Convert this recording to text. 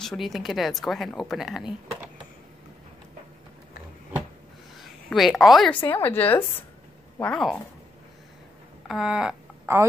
What do you think it is? Go ahead and open it, honey. You ate all your sandwiches. Wow. All